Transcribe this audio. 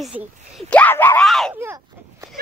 Get in!